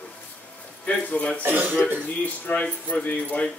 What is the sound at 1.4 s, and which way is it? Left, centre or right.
Speech, right.